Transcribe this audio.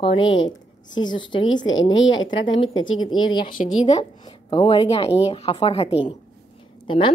قناة سيزوستريس لأن هي اتردمت نتيجة إيه؟ رياح شديدة، فهو رجع إيه؟ حفرها تاني. تمام.